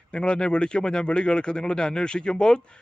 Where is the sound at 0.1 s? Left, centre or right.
Left.